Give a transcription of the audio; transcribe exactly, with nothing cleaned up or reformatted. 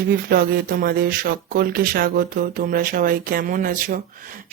ভ্লগে তোমাদের সকলকে স্বাগত। তোমরা সবাই কেমন আছো?